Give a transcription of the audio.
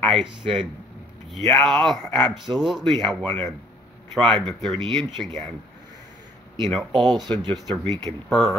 I said, yeah, absolutely. I want to try the 30-inch again. You know, also just to reconfirm.